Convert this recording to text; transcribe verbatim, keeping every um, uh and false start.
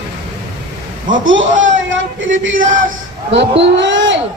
Mabuhay ang Pilipinas! Mabuhay!